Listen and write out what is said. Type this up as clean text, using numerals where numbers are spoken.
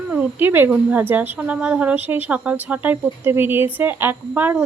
রুটি বেগুন ভাজা। সোনামা ধরো সেই সকাল 6টায় পড়তে বেরিয়েছে, একবার।